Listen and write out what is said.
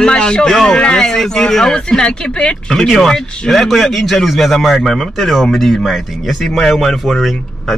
Yo, you see, I was in a keep it. Let me give you one. You like how you introduce me as a married man. Let me tell you how I deal with my thing. You see my woman phone ring and